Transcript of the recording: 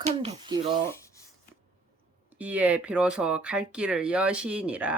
큰 도끼로 이에 비로소 갈 길을 여시니라.